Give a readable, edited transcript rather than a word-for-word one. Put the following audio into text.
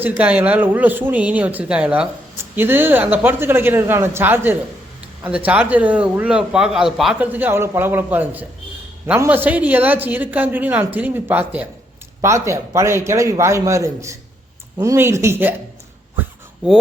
வச்சுருக்காங்களா இல்லை உள்ள சூனி ஈனி வச்சுருக்காங்களா? இது அந்த படுத்து கிடக்கிறதுக்கான சார்ஜர். அந்த சார்ஜரு உள்ளே அதை பார்க்குறதுக்கே அவ்வளோ பளபளப்பாக இருந்துச்சு. நம்ம சைடு ஏதாச்சும் இருக்கான்னு சொல்லி நான் திரும்பி பார்த்தேன். பழைய கிழவி வாய் மாதிரி இருந்துச்சு உண்மையிலேயே.